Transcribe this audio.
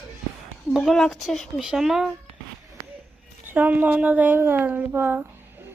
Bugün aktifmiş ama şu anda oyunda değil galiba.